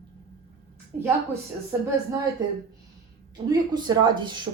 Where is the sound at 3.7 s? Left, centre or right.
Centre.